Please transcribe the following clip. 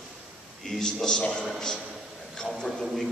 Ease the sufferings and comfort the weak.